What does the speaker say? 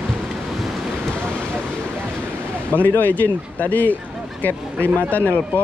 Bang Rido izin, tadi Kep Rimata nelpon.